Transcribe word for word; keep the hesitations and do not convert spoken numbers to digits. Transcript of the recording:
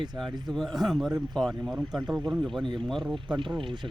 अडीच बरं फवारणी मारून कंट्रोल करून घेऊ, पण हे मर रोग कंट्रोल होऊ शकत.